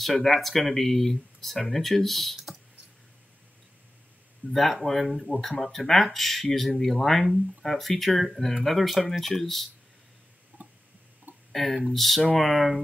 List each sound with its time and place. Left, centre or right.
0.0 s speech: centre
4.5 s speech: centre
10.6 s a sound: right
11.5 s speech: centre